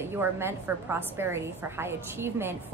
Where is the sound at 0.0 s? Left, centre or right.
Centre.